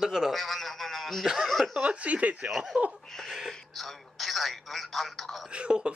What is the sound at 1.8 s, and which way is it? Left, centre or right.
Speech, right.